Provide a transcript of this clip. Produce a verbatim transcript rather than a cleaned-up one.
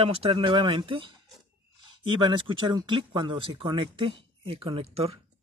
A mostrar nuevamente y van a escuchar un clic cuando se conecte el conector.